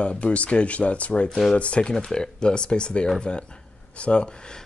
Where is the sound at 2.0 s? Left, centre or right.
Left.